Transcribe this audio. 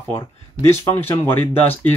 This function, what it does is